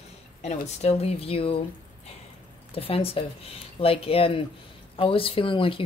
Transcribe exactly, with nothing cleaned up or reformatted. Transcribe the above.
And it would still leave you defensive, like in always feeling like you